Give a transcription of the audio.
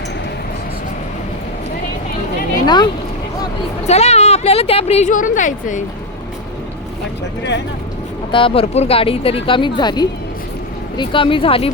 है ना? चला, आपल्याला त्या ब्रिजवरून जायचंय. आता भरपूर गाडी तर रिकामीच झाली, रिकामी झाली.